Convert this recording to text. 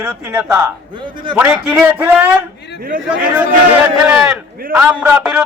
বিরোধী নেতা। উনি কি নিয়েছিলেন? বিরতি নিয়েছিলেন। আমরা বিরতি।